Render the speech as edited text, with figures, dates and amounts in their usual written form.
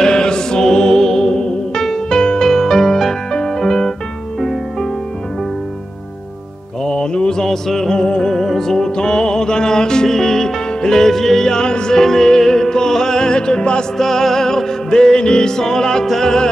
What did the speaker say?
Berceau. Quand nous en serons au temps d'anarchie, les vieillards aimés, poètes, pasteurs, bénissant la terre.